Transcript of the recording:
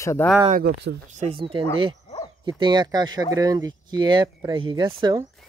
D'água, para vocês entenderem que tem a caixa grande que é para irrigação.